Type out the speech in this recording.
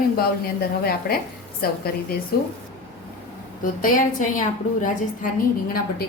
બાઉલની અંદર હવે આપણે સર્વ કરી દઈશું. તો તૈયાર છે અહીંયા આપણું રાજસ્થાની રીંગણા બટેકા.